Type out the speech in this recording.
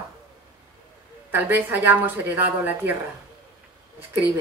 Tal vez hayamos heredado la tierra, escribe.